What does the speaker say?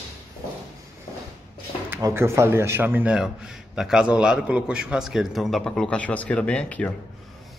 Olha o que eu falei, a chaminé, ó. Da casa ao lado colocou churrasqueira, então dá pra colocar a churrasqueira bem aqui, ó.